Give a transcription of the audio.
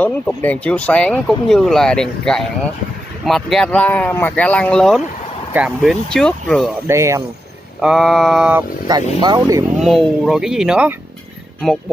Cụm đèn chiếu sáng cũng như là đèn cản, mặt gara, mặt ga lăng lớn, cảm biến trước, rửa đèn, cảnh báo điểm mù, rồi cái gì nữa, một.